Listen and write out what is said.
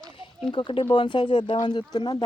ఇంకొకటి బోన్సాయి చేద్దామని చూస్తున్నా.